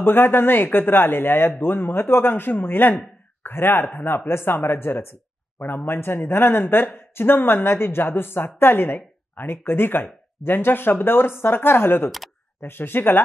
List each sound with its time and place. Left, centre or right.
0.0 s speech: left